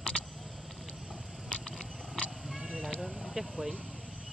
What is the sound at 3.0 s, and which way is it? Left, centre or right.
Vehicle, centre.